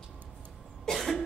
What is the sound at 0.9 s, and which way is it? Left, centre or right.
Cough, centre.